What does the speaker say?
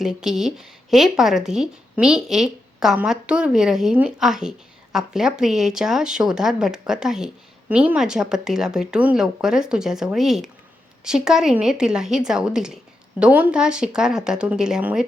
की, हे पारधी, मी एक कामातुर विरहिणी आहे. आपल्या प्रियेच्या शोधात भटकत आहे. मी माझ्या पतीला भेटून लवकरच तुझ्याजवळ येईल. शिकारीने तिलाही जाऊ दिले. दोनदा शिकार हातातून गेल्यामुळे.